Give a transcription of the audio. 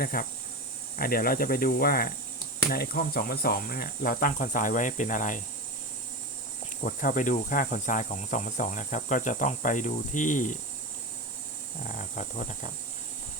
นะครับ เดี๋ยวเราจะไปดูว่า ใน ICOM 2002เนี่ยเราตั้ง call sign ไว้เป็นอะไร กดเข้าไปดูค่า call sign ของ 2002 นะครับ ก็จะต้องไปดูที่ ขอโทษนะครับ